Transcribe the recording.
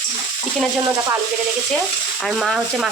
চিকেনের জন্য দেখো আলু কেটে রেখেছে, আর মা হচ্ছে।